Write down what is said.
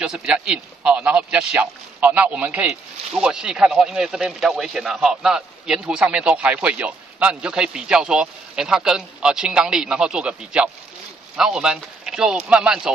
就是比较硬，然后比较小，好，那我们可以如果细看的话，因为这边比较危险啦，哈，那沿途上面都还会有，那你就可以比较说，它跟青冈栎，然后做个比较，然后我们就慢慢走。